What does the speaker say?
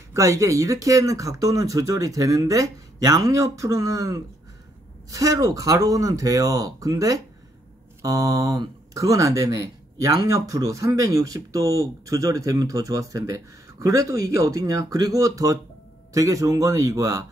그러니까 이게 이렇게는 각도는 조절이 되는데 양옆으로는 세로 가로는 돼요. 근데 그건 안 되네. 양옆으로 360도 조절이 되면 더 좋았을 텐데. 그래도 이게 어딨냐. 그리고 더 되게 좋은 거는 이거야.